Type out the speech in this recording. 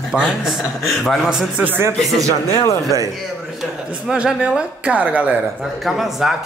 Rapaz, vale uma 160 essa janela, velho. Isso não é uma janela cara, galera. A Kawasaki.